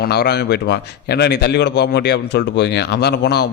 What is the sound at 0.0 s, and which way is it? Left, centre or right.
A man's voice, left.